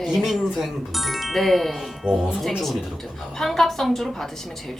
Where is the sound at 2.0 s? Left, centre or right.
Centre.